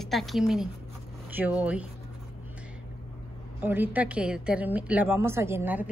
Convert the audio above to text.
Está aquí, miren, Joy. Ahorita que la vamos a llenar.